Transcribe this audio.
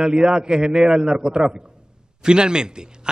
Que genera el narcotráfico. Finalmente,